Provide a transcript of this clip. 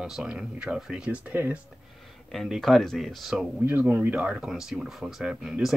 Something. He tried to fake his test, and they caught his ass. So we just gonna read the article and see what the fuck's happening. This